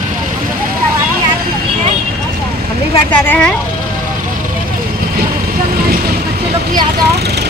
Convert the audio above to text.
हम लोग की सवारी आ चुकी है, हम भी बैठ जा रहे हैं। चलो भाई, चलो बच्चे लोग भी आ जाओ।